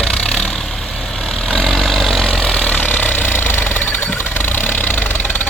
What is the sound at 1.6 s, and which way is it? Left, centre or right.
Vehicle, centre.